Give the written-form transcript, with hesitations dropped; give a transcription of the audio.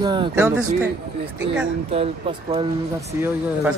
¿De dónde es usted? Un tal Pascual García, oiga.